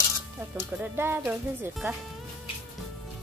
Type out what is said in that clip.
Cho tuần cái đa rồi cái gì cả.